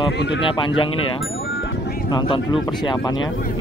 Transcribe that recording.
Buntutnya panjang ini ya. Nonton dulu persiapannya.